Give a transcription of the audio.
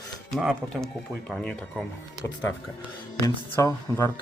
No a potem kupuj, panie, taką podstawkę. Więc co warto